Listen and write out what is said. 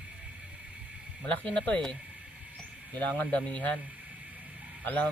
Malaki na to eh. Kailangan damihan. Alam.